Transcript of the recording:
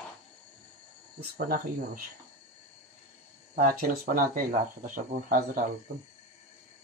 Ispanak iyi olur. Bahçenin ıspanağı değil arkadaşlar. Bu hazır aldım.